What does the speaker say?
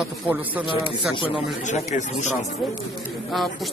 Полюса на всяко едно междублоково пространство.